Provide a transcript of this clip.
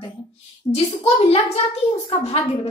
हैं। जिसको भी लग जाती है उसका भाग्य बदल।